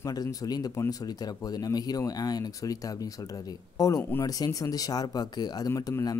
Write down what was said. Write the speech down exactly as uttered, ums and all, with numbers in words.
பண்ணுறதுன்னு சொல்லி இந்த பொண்ணு சொல்லித்தர போகுது. நம்ம ஹீரோ ஆ எனக்கு சொல்லித்தா அப்படின்னு சொல்கிறாரு. அவளும் உன்னோட சென்ஸ் வந்து ஷார்ப்பாக்கு, அது மட்டும் இல்லாமல்.